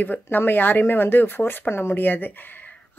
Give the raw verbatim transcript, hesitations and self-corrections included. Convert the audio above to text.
நம்ம யாரையுமே வந்து ஃபோர்ஸ் பண்ண முடியாது.